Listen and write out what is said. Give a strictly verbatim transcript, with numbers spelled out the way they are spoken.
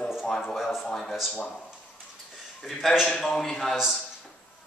Four five or L five S one. If your patient only has